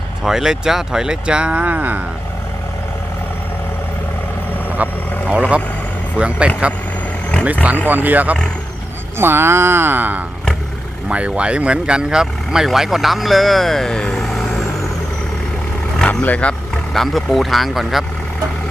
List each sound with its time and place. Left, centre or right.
0.3 s speech: centre; by 2.0 s right
4.8 s speech: right
7.9 s speech: right
9.1 s speech: right
11.1 s speech: right; by 14.6 s centre
16.0 s speech: left
16.9 s speech: centre